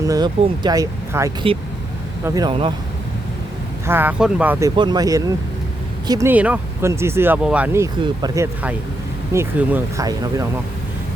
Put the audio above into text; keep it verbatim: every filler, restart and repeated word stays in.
นอภูมิใจถ่ายคลิป เนาะพี่น้องเนาะ ถ้าคนบ่าวเตยพ่นมาเห็น คลิปนี้เนาะเพิ่นสิเชื่อบ่ว่านี่คือประเทศไทย นี่คือเมืองไทยเนาะพี่น้องเนาะ